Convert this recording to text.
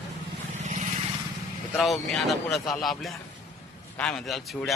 मित्रांनो, मी आता पुढे चाललो आपल्या, काय म्हणते त्याला, चिवड्या.